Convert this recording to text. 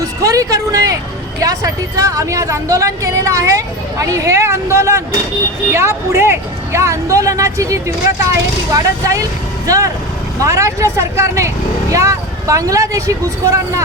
घुसखोरी करू नये यासाठीचं आम्ही आज आंदोलन केलेलं आहे आणि हे आंदोलन यापुढे या आंदोलनाची जी तीव्रता आहे ती वाढत जाईल, जर महाराष्ट्र सरकारने या बांगलादेशी घुसखोरांना.